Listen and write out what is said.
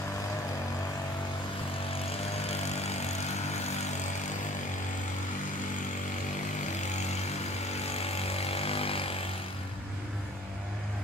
(no speech)